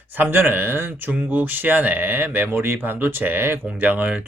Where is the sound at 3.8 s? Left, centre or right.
Right.